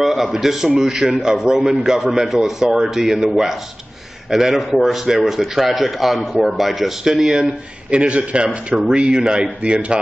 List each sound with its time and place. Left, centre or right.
0.0 s a man's voice: centre; by 9.9 s right